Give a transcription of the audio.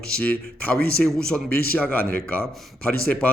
혹시 다윗의 후손 메시아가 아닐까? 바리새파.